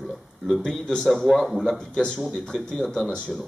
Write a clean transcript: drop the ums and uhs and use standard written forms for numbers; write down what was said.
Le pays de Savoie ou l'application des traités internationaux.